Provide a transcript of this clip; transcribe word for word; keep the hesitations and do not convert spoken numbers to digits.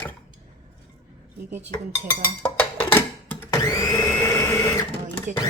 이게 지금 제가 어, 이제 좀.